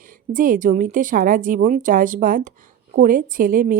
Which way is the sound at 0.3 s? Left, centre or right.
Right.